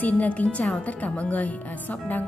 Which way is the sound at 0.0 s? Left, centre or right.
Left.